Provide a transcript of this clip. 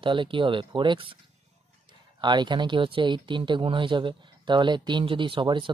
তাহলে কি হবে? 4x। আর এখানে কি হচ্ছে? এই তিনটে গুণ হয়ে যাবে। তাহলে 3 যদি সবারই সাথে।